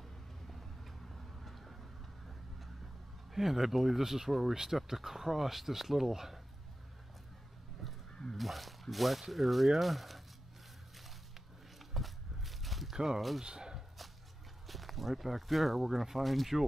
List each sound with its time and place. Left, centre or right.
0.5 s vehicle: centre
3.3 s speech: centre
8.1 s crow: centre
8.4 s speech: centre
11.9 s a sound: centre
12.9 s speech: centre
13.4 s a sound: centre
14.7 s speech: centre